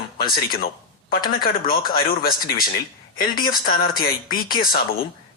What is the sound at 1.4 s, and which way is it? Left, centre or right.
Speech, left.